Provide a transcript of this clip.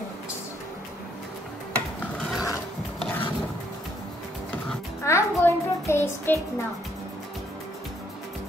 I am going to taste it now.